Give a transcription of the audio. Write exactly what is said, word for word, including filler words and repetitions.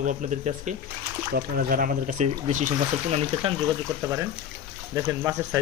আপনাদেরকে আজকে। তো আপনারা যারা আমাদের কাছে দেশি শিং মাছের পোনা নিতে চান, যোগাযোগ করতে পারেন। দেখেন মাছের সাইজ।